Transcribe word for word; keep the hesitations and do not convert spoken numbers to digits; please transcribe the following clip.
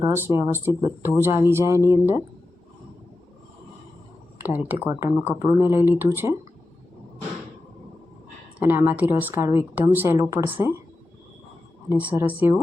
રસ વ્યવસ્થિત બધો જ આવી જાય એની અંદર. તો આ રીતે કોટનનું કપડું મેં લઈ લીધું છે અને આમાંથી રસ કાઢવો એકદમ સહેલો પડશે અને સરસ એવું.